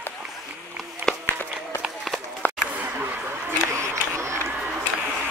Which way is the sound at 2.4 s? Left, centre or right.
Left.